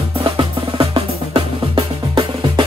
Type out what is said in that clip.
(no speech)